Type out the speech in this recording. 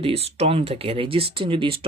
Strong থাকে, resistance যদি strong.